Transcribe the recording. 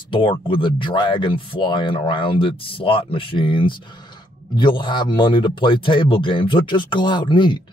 Stork with a dragon flying around at slot machines, you'll have money to play table games or just go out and eat.